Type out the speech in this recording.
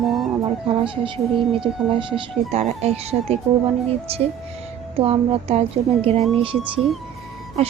আমার খালা শাশুড়ি, মেজো খালা শাশুড়ি তারা একসাথে কোরবানি দিচ্ছে। তো আমরা তার জন্য গ্রামে এসেছি।